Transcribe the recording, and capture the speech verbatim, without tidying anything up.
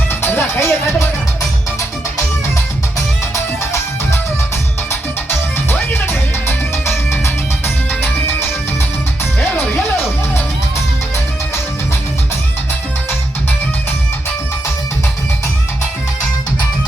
எல்லாம் கையை தட்டு பாருங்க. ஓங்கி தட்டு. எல்லாரும் எல்லாரும்.